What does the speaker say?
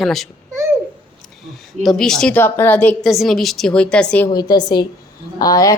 আসুন। তো বৃষ্টি তো আপনারা দেখতেছেন, বৃষ্টি হইতাছে হইতাছে। আর।